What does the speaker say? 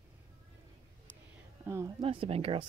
Oh, it must have been Girl